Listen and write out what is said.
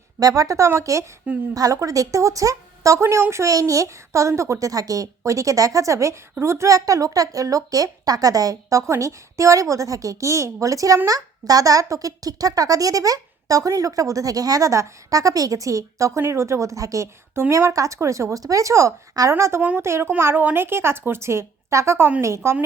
ব্যাপারটা তো আমাকে ভালো করে দেখতে হচ্ছে। তখনই অংশু এই নিয়ে তদন্ত করতে থাকে। ওইদিকে দেখা যাবে রুদ্র একটা লোককে টাকা দেয়। তখনই তিওয়ারি বলতে থাকে, কি বলেছিলাম না দাদা তোকে ঠিকঠাক টাকা দিয়ে দেবে? তখনই লোকটা বলতে থাকে, হ্যাঁ দাদা টাকা পেয়ে গেছি। তখনই রুদ্র বলতে থাকে, তুমি আমার কাজ করেছো বুঝতে পেরেছো? আরও না তোমার মতো এরকম আরও অনেকে কাজ করছে, টাকা কম নেই কম নেই।